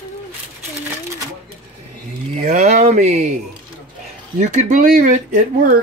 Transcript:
Yummy. You could believe it, it worked.